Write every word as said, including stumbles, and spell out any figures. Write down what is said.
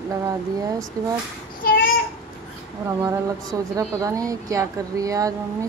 लगा दिया है उसके बाद। और हमारा लक्ष्य सोच रहा पता नहीं क्या कर रही है आज मम्मी।